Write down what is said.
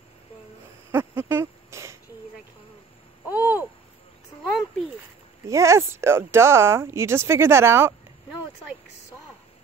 Thing. Jeez, I can't even. Oh, it's lumpy. Yes, duh. You just figured that out? No, it's like soft.